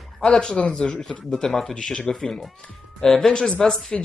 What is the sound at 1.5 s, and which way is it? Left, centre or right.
Speech, centre.